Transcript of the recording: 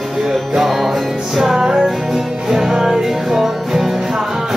เมื่อก่อนฉันเคยค้นหา